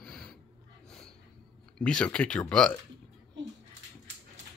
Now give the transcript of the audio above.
Miso kicked your butt.